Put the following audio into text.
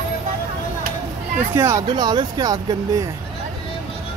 इसके हाथ धुला लो, इसके हाथ गंदे हैं।